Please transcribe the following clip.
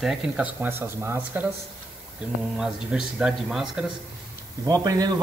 Técnicas com essas máscaras, tem uma diversidade de máscaras, e vão aprendendo.